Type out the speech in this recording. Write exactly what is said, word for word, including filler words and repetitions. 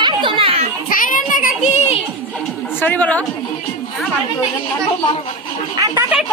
Sorry বলো। আর।